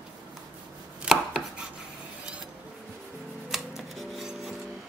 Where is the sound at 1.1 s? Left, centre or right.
Centre.